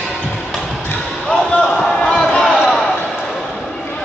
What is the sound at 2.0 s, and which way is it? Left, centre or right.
Basketball bounce, centre.